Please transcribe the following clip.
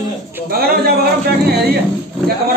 बगल में जा, बगल में पैकिंग है रही है।